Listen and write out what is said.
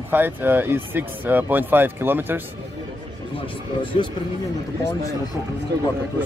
Height is 6.5 kilometers. Значит, без применения дополнительного топливного бака, то есть.